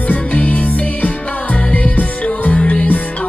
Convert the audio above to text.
Easy, but it sure is.